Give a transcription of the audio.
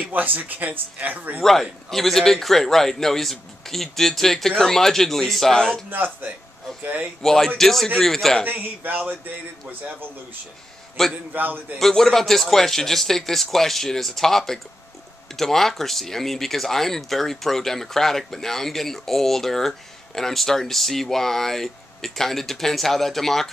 He was against everything. Right. He was a big critic. Right. No, he did take the curmudgeonly side. He built nothing. Okay. Well, I disagree with that. The only thing he validated was evolution. He didn't validate. But what about this question? Just take this question as a topic. Democracy. I mean, because I'm very pro-democratic, but now I'm getting older, and I'm starting to see why it kind of depends how that democracy.